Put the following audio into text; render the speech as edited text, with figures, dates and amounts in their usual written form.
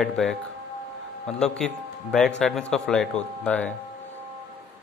Back, मतलब कि back side में इसका फ्लैट होता है।